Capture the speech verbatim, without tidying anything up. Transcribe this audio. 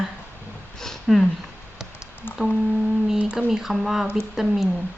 อืม ตรงนี้ก็มีคำว่าวิตามิน